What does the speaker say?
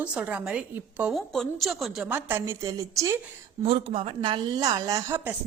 சொல்கிற மாதிரி இப்போவும் கொஞ்சம் கொஞ்சமாக தண்ணி தெளித்து முறுக்கு மாவை நல்லா அழகாக பிசைஞ்சு.